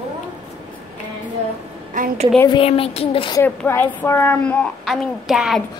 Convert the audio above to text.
And today we are making a surprise for our mom, I mean dad.